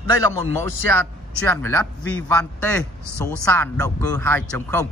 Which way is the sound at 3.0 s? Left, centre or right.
Left.